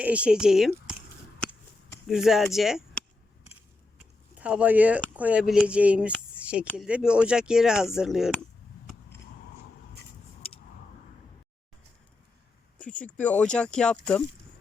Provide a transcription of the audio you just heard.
Eşeceğim. Güzelce tavayı koyabileceğimiz şekilde bir ocak yeri hazırlıyorum. Küçük bir ocak yaptım.